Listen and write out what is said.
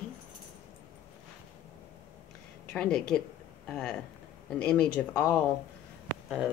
Trying to get an image of all of